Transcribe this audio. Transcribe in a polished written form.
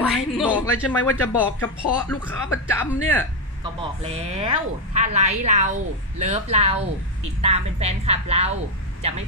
บอกเลยใช่ไหมว่าจะบอกเฉพาะลูกค้าประจำเนี่ย ก็บอกแล้ว ถ้าไลค์เรา love เรา ติดตามเป็นแฟนคลับเราจะไม่